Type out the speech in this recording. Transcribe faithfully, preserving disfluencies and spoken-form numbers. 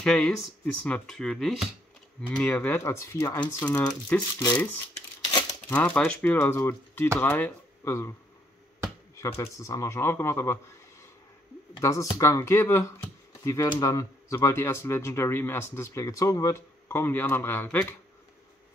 Case ist natürlich mehr wert als vier einzelne Displays. Na, Beispiel, also die drei, also ich habe jetzt das andere schon aufgemacht, aber das ist gang und gäbe. Die werden dann, sobald die erste Legendary im ersten Display gezogen wird, kommen die anderen drei halt weg.